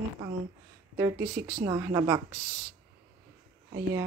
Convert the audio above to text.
Pang 36 na na box. Ayan.